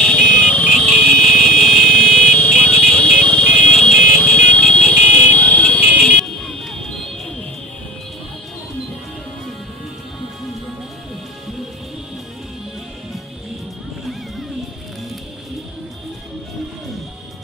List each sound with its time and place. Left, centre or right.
0.0 s music: centre
0.7 s vehicle: centre
2.7 s music: centre
3.3 s vehicle: left
3.7 s vehicle: centre
4.2 s music: left
5.9 s music: centre